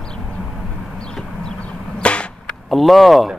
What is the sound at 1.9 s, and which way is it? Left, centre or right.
Arrow, left.